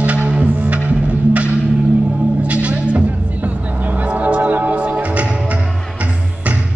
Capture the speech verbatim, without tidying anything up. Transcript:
¿Puedes checar si los de Yoga escuchan la música?